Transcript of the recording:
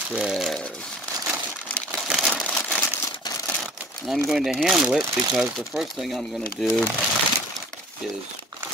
Says. And I'm going to handle it because the first thing I'm going to do is